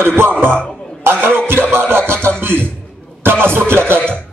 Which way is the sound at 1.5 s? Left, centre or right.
Right.